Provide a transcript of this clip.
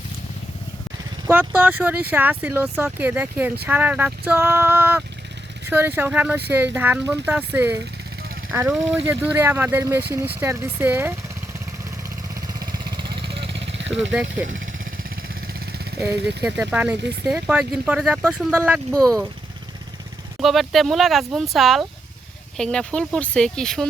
কত সরিষা আছিল চকে দেখেন, সারাটা চক সরিষা উঠানো শেষ, ধান বুনতাছে। আর ওই যে দূরে আমাদের মেশিন স্টার দিছে, শুধু দেখেন। এই যে খেতে পানি দিছে, কয়েকদিন পরে যত সুন্দর লাগবো। গোবরতে মূলা গাছ বুনছাল, হেগনা ফুল ফুটছে, কি সুন্দর।